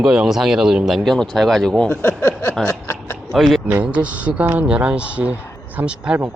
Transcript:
이거 영상이라도 좀 남겨놓자 해가지고. 이게 네, 현재 시간 11시 38분.